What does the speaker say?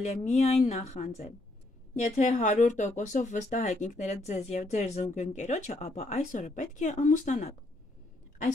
է միայն նախանձել։ Եթե 100%-ով վստահ եք ինքներդ ձեզ և ձեր զուգընկերոջը, ապա այս օրը պետք է ամուսնանաք։